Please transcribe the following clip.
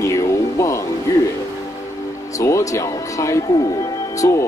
牛望月，左脚开步，坐。